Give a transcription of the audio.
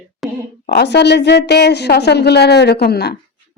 অসলে যে তেজ ফসলগুলোর ওইরকম না।